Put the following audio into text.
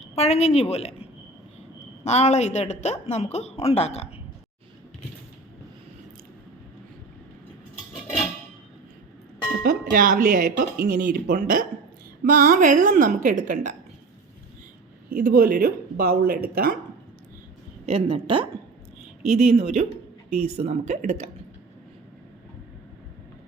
പഴങ്കഞ്ഞി പോലെ. നാളെ ഇതെടുത്ത് നമുക്ക് ഉണ്ടാക്കാം. അപ്പം രാവിലെ ആയപ്പം ഇങ്ങനെ ഇരിപ്പുണ്ട്. അപ്പം ആ വെള്ളം നമുക്ക് എടുക്കണ്ട. ഇതുപോലൊരു ബൗളെടുക്കാം. എന്നിട്ട് ഇതിൽ നിന്നൊരു പീസ് നമുക്ക് എടുക്കാം.